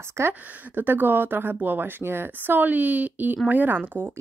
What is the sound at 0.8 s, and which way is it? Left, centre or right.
A woman's voice, right.